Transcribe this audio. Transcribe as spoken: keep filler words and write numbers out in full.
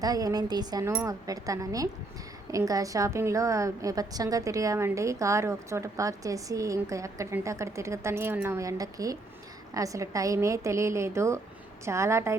ఏమేమి తీసాను అవి పెడతానని. ఇంకా షాపింగ్లో బీభత్సంగా తిరిగామండి. కారు ఒక చోట పార్క్ చేసి ఇంకా ఎక్కడంటే అక్కడ తిరుగుతూనే ఉన్నాము ఎండకి. అసలు టైమే తెలియలేదు, చాలా టైం.